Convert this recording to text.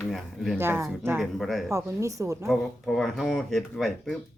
เนี่ยเล่นไกลสูตรมันเล่นบ่ได้ พอเพิ่นมีสูตรเนาะ เพราะว่าเฮาเฮ็ดไว้ปึ๊บ